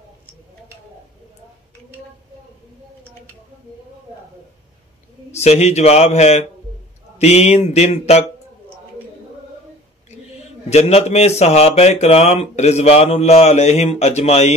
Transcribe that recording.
सही जवाब है 3 दिन तक। जन्नत में सहाबा कराम रिज़वानुल्लाह अलैहिम अजमाइन।